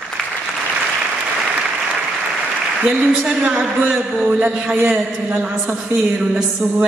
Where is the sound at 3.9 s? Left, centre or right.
Centre.